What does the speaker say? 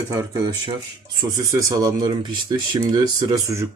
Evet arkadaşlar, sosis ve salamlarım pişti. Şimdi sıra sucuk.